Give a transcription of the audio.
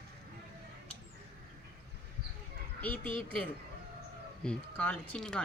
ఇవి తీయట్లేదు. కాళ్ళు చిన్ని కాళ్ళు.